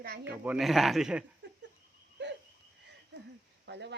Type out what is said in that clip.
ก็บ่แน่เดิ ข่อยเลยว่